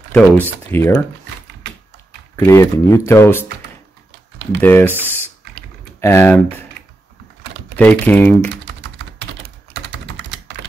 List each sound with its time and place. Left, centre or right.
0.1 s speech: centre
2.3 s speech: centre
4.6 s speech: centre
7.7 s speech: centre
10.1 s typing: right